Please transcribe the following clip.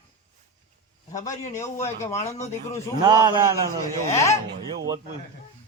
ખબર ને એવું હોય કે વાણંદ નું દીકરું શું? ના ના ના ના, એવું ના હોય, એવું હોતું.